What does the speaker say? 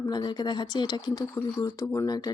আপনাদেরকে দেখাচ্ছি। এটা কিন্তু খুবই গুরুত্বপূর্ণ একটা।